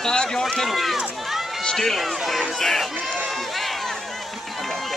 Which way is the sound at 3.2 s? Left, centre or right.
Centre.